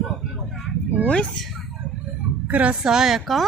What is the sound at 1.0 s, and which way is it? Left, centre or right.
Speech, left.